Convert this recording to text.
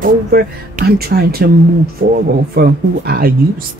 Over. I'm trying to move forward from who I used